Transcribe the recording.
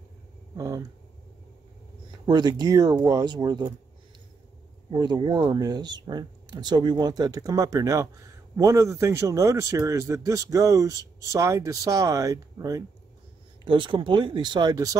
Where the gear was, where the worm is, right? And so we want that to come up here. Now, one of the things you'll notice here is that this goes side to side, right? Goes completely side to side.